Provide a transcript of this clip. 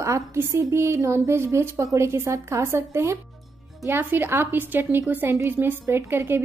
आप किसी भी non veg veg पकौड़े के साथ खा सकते हैं, या फिर आप इस चटनी को सैंडविच में स्प्रेड करके।